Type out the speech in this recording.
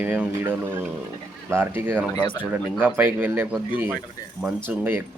ఏమేమి వీడియోలు క్లారిటీగా కనపడవు చూడండి. ఇంకా పైకి వెళ్ళే కొద్దీ మంచు ఇంకా ఎక్కువ.